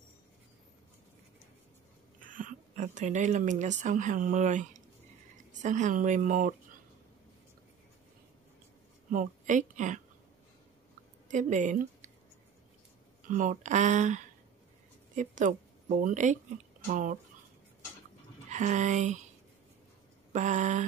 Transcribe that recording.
Và tới đây là mình đã xong hàng 10. Sang hàng 11, 1x ạ. Tiếp đến 1A, tiếp tục 4x, 1 2 3.